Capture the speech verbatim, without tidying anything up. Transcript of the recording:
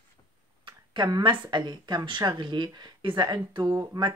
كم مسألة، كم شغلة، إذا أنتم ما.